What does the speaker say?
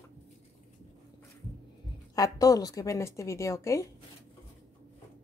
A todos los que ven este video, ¿ok?